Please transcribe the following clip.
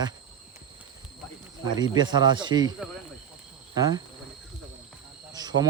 আর এই বেচারা সেই, হ্যাঁ, সময়।